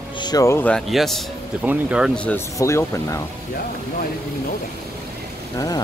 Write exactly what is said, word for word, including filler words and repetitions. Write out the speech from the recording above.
Show that, yes, Devonian Gardens is fully open now. Yeah, no, I didn't even know that. Ah.